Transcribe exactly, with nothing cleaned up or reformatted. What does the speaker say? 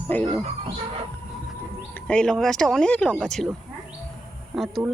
এগুলো এই লঙ্কা গাছটা অনেক লঙ্কা ছিল, তুল।